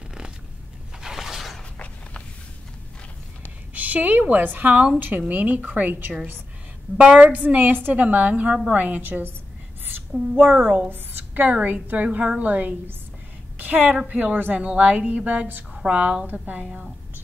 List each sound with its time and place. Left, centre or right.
1.0 s a sound: centre
3.7 s a woman's voice: right
7.0 s a woman's voice: right
10.3 s a woman's voice: right